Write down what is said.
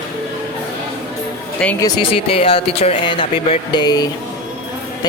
Thank you, CC, Teacher, and happy birthday.